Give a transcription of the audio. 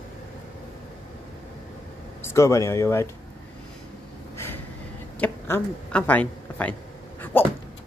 Scorbunny, are you alright? Yep, I'm fine. I'm fine. Whoa!